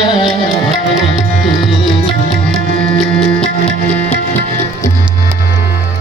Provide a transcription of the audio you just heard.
भवन्तु।